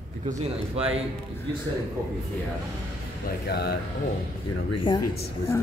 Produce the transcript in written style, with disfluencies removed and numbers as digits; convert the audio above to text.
Because if you're selling coffee here, like oh, really fits with.